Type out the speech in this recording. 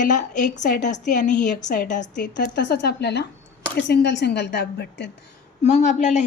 याला एक साईड असते आणि ही एक साईड असते. तर तसंच आपल्याला हे सिंगल सिंगल दाब भेटतात. मग आपल्याला.